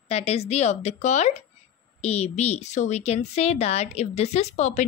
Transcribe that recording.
That is the of the chord AB. So we can say that if this is perpendicular